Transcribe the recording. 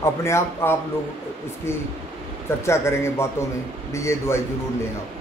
अपने आप आप लोग इसकी चर्चा करेंगे बातों में भी ये दवाई ज़रूर लेना।